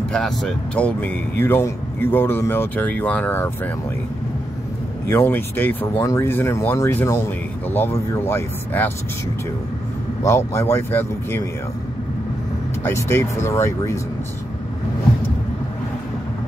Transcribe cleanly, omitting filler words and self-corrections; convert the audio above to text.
Passett told me, you go to the military, you honor our family. You only stay for one reason and one reason only. The love of your life asks you to. Well, my wife had leukemia. I stayed for the right reasons.